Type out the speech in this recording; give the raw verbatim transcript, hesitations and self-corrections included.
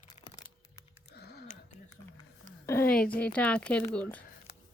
এই যে এটা আখের গুড়।